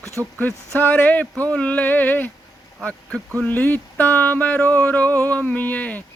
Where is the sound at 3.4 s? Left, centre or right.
Left.